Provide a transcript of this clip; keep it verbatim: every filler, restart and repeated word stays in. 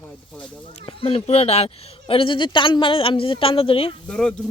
মানে পুরো আর ওটা যদি টান মারে, আমি যদি টানটা ধরি। ধরো।